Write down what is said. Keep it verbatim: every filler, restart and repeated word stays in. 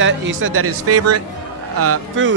He said that his favorite uh, food.